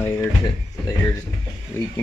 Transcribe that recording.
Later, just leaking.